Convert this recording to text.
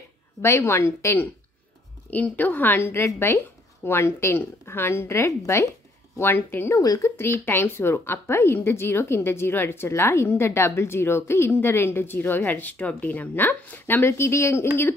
by 110 into 100 by 110, 100 by 110 உங்களுக்கு 3 times வரும். அப்போ இந்த ஜீரோக்கு இந்த ஜீரோ அடிச்சிடலாம், இந்த டபுள் ஜீரோக்கு இந்த ரெண்டு ஜீரோவை அடிச்சிட்டோம் அப்படின்னம்னா நம்மளுக்கு இது இங்கே இது.